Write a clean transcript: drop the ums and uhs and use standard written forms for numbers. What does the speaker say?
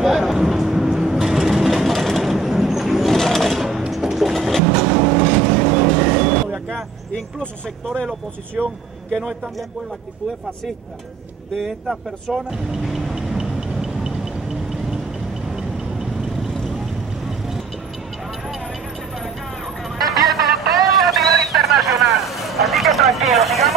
De acá, incluso sectores de la oposición que no están bien con la actitud fascista de estas personas. Todo a nivel internacional, así que tranquilo, sigamos.